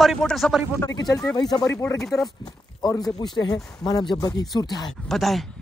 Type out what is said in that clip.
Reporter, सब reporter के चलते हैं भाई सब रिपोर्टर की तरफ और उनसे पूछते हैं मालम जब्बा की सूरत हाल बताएं।